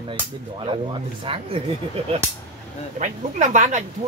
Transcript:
Này bên đỏ là đỏ từ sáng rồi. Cái bánh đúng 5 ván anh thua.